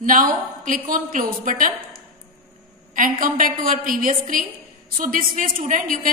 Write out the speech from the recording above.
Now click on close button and come back to our previous screen. So this way, student, you can